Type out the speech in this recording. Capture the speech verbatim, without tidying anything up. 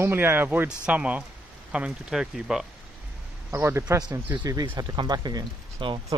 Normally I avoid summer coming to Turkey, but I got depressed in two, three weeks, had to come back again. So, so.